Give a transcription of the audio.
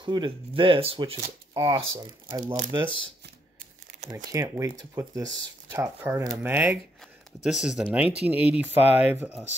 Included this, which is awesome. I love this. And I can't wait to put this top card in a mag. But this is the 1985